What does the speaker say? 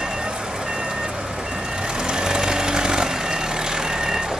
(no speech)